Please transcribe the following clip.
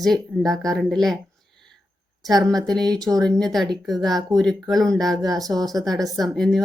ഉണ്ടാക്കാറുണ്ട് അല്ലേ? ചർമ്മത്തിൽ ഈ ചൊറിഞ്ഞ് തടിക്കുക, കുരുക്കൾ ഉണ്ടാകുക, ശ്വാസതടസ്സം എന്നിവ.